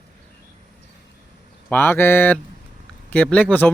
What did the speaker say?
ป๋าแกเก็บเล็กผสม